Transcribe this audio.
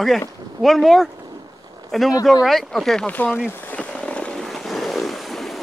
Okay, one more, and then we'll go right. Okay, I'm following you.